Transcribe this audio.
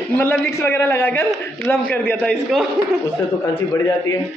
मतलब विक्स वगैरह लगाकर रब कर दिया था इसको। उससे तो खांसी बढ़ जाती है।